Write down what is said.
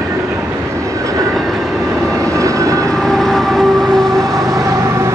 (no speech)